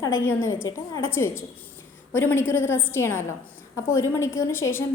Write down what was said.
തടകി ഒന്ന് വെച്ചിട്ട് അടച്ചു വെച്ചു. 1 മണിക്കൂർ ഇത് റെസ്റ്റ് ചെയ്യണമല്ലോ. അപ്പോൾ 1 മണിക്കൂറിന് ശേഷം.